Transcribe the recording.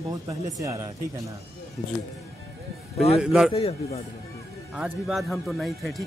बहुत पहले से आ रहा है, ठीक है ना। जी। तो ये आज भी बाद हम तो नहीं थे, ठीक।